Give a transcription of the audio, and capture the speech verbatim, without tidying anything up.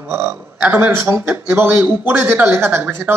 অ্যাটমের সংকেত, এবং এই উপরে যেটা লেখা থাকবে সেটা।